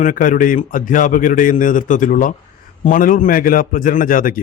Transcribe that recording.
ജീവനക്കാരുടെയും അധ്യാപകരുടെയും നേതൃത്വത്തിലുള്ള മണലൂർ മേഖല പ്രചരണ ജാഥയ്ക്ക്.